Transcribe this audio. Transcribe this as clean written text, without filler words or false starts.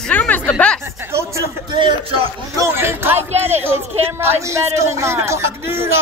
Zoom is the best. Don't you dare try. Go incognito. I get it. His camera is better than mine. Incognito.